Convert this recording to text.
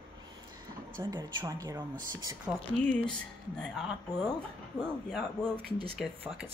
So I'm going to try and get on the 6 o'clock news in the art world. Well, the art world can just go fuck.